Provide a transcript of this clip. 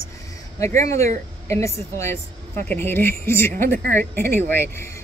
My grandmother and Mrs. Velez fucking hated each other anyway.